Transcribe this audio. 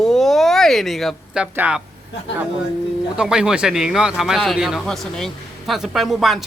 อ้ยนี่ครับจับจับ ครับผม ต้องไปห้วยเสนงเนาะทำให้สุรินทร์เนาะ ใช่ครับห้วยเสนงถ้าจะไปหมู่บ้าน